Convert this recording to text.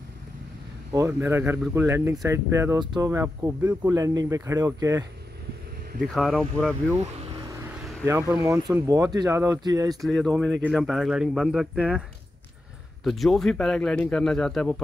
और मेरा घर बिल्कुल लैंडिंग साइड पे है दोस्तों। मैं आपको बिल्कुल लैंडिंग पे खड़े होके दिखा रहा हूँ पूरा व्यू। यहाँ पर मानसून बहुत ही ज़्यादा होती है, इसलिए 2 महीने के लिए हम पैराग्लाइडिंग बंद रखते हैं। तो जो भी पैराग्लाइडिंग करना चाहता है वो।